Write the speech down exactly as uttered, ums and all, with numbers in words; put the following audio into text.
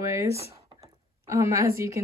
Anyways, um, as you can